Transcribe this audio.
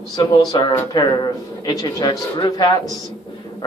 Cymbals are a pair of HHX groove hats.